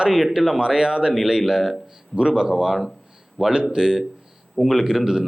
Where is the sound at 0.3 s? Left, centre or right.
Right.